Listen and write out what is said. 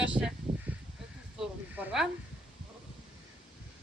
Ще оту сторону порвемо.